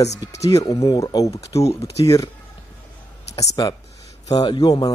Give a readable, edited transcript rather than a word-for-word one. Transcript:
بكتير أمور أو بكتير أسباب. فاليوم.